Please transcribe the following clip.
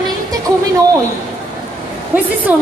Come noi. Questi sono